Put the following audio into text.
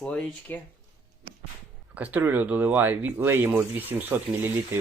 Слоєчки. В каструлю лиємо 800 мл.